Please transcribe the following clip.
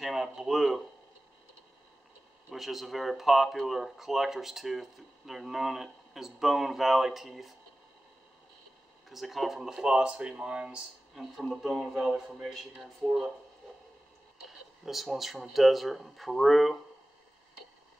Came out blue, which is a very popular collector's tooth. They're known as Bone Valley teeth because they come from the phosphate mines and from the Bone Valley Formation here in Florida. This one's from a desert in Peru.